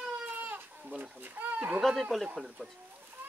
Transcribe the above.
बोल्न सक्नु। त्यो ढोका चाहिँ कसले खोलेर पछि?